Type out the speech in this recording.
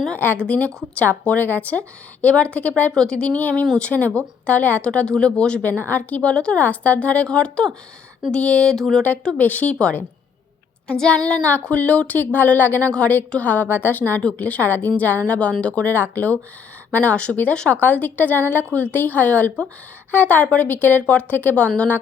একদিনে খুব চাপ পড়ে গেছে। এবার থেকে প্রায় প্রতিদিনই আমি মুছে নেব, তাহলে এতটা ধুলো বসবে না। আর কি বলো তো, রাস্তার ধারে ঘর তো, দিয়ে ধুলোটা একটু বেশিই পড়ে। জানলা না খুললেও ঠিক ভালো লাগে না, ঘরে একটু হাওয়া বাতাস না ঢুকলে। সারাদিন জানালা বন্ধ করে রাখলেও মানে অসুবিধা। সকাল দিকটা জানালা খুলতেই হয় অল্প, হ্যাঁ, তারপরে বিকেলের পর থেকে বন্ধ না।